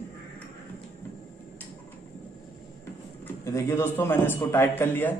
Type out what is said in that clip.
ये देखिए दोस्तों, मैंने इसको टाइट कर लिया है।